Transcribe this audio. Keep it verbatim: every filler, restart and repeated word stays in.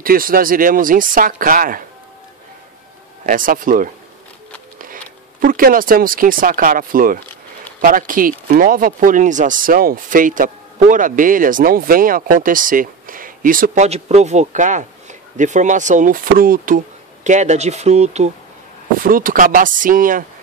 Isso, nós iremos ensacar essa flor. Por que nós temos que ensacar a flor? Para que nova polinização feita por abelhas não venha a acontecer. Isso pode provocar deformação no fruto, queda de fruto, fruto cabacinha.